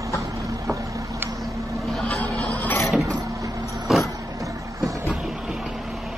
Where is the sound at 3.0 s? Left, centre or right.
Right.